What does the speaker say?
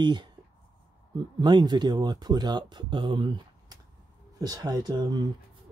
The main video I put up has had